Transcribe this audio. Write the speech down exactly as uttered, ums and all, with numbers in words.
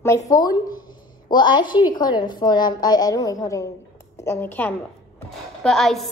My phone, well, I actually record on the phone. I, I, I don't record on, on the camera. But I